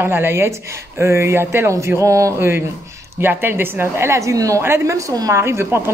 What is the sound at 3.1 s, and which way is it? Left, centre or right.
Speech, right.